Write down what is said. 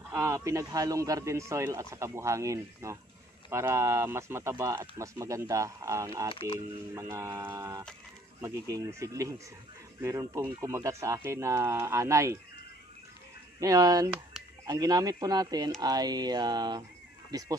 Pinaghalong garden soil at saka buhangin, no? Para mas mataba at mas maganda ang ating mga magiging seedlings. Meron pong kumagat sa akin na anay. Ngayon, ang ginamit po natin ay disposable.